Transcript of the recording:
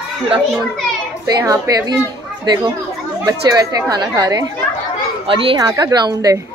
Good afternoon. तो यहाँ पे अभी देखो बच्चे बैठे हैं, खाना खा रहे हैं, और ये यहाँ का ग्राउंड है।